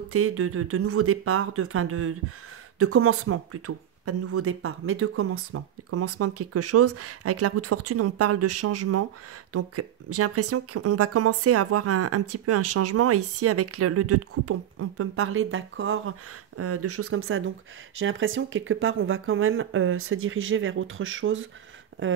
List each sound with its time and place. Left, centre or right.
0.1 s speech: right